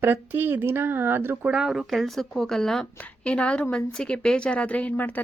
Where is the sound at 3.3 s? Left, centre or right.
Centre.